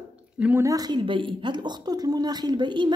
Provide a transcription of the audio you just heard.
المناخي البيئي. هذا الأخطبوط المناخي البيئي.